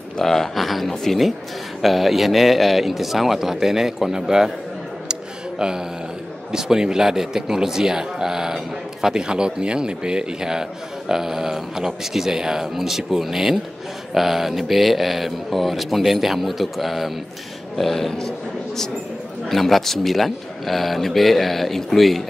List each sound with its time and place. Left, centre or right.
0.2 s speech: centre
5.6 s a man's voice: centre
19.5 s speech: centre